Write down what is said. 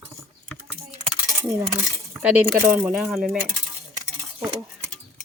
นี่นะคะ กระเด็นกระดอนหมดแล้วค่ะแม่แม่ๆโอ้โอ้